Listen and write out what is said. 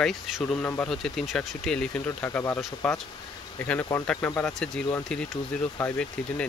Showroom number হচ্ছে 361, elephant road, Dhaka 1205। এখানে contact number আছে 013205839।